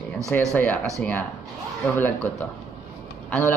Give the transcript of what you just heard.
Ang saya-saya kasi nga, vlog ko to. Ano lang.